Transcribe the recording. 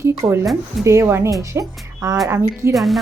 কী করলাম ডে ওয়ানে এসে, আর আমি কি রান্না।